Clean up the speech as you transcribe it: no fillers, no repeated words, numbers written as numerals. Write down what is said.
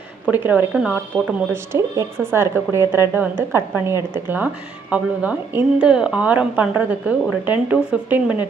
பிடிக்கிற வரைக்கும் நாட் போட்டு முடிச்சுட்டு எக்ஸஸாக இருக்கக்கூடிய த்ரெட்டை வந்து கட் பண்ணி எடுத்துக்கலாம். அவ்வளோதான். இந்த ஆரம் பண்ணுறதுக்கு ஒரு 10 to 15 minutes.